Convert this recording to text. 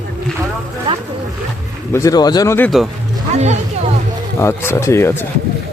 বলছি এটা অজয় নদী তো? আচ্ছা ঠিক আছে।